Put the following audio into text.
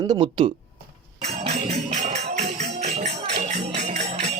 முத்து.